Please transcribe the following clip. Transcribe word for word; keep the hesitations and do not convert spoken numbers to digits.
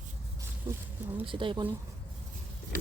อื้อดอกนี้สิได้บ่นี่